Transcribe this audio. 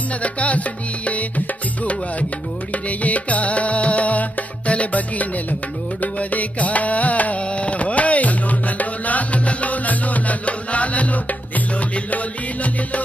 ಚಿನ್ನದ ಕಾಸು ನೀಯೇ, ಸಿಗುವಾಗಿ ಓಡಿರೆಯೇಕ, ತಲೆ ಬಗ್ಗಿ ನೆಲವ ನೋಡುವುದೇಕ. ಹೋಯ್. ಲೋ ಲೋ ಲಾ ಲೋ ಲೋ ಲೋ ಲಾ ಲೋ ಲಿಲ್ಲೋ ಲಿಲ್ಲೋ ಲೀಲೋ ಲಿಲ್ಲೋ.